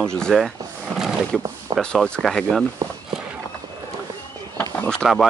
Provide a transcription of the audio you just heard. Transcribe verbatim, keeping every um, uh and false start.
José. Aqui o pessoal descarregando. Os trabalhos.